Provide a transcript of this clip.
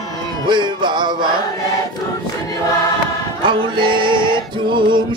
We baba. Awulethu.